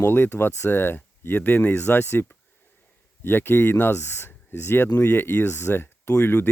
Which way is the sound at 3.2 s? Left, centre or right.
Left.